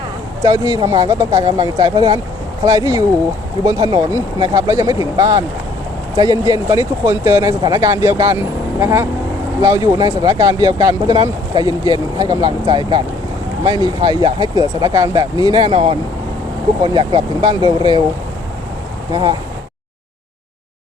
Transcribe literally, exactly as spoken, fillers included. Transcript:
เจ้าที่ทำงานก็ต้องการกำลังใจ เพราะฉะนั้นใครที่อยู่อยู่บนถนนนะครับ แล้วยังไม่ถึงบ้าน ใจเย็นๆ ตอนนี้ทุกคนเจอในสถานการณ์เดียวกันนะฮะ เราอยู่ในสถานการณ์เดียวกัน เพราะฉะนั้นใจเย็นๆ ให้กำลังใจกัน ไม่มีใครอยากให้เกิดสถานการณ์แบบนี้แน่นอน ทุกคนอยากกลับถึงบ้านเร็วๆนะฮะ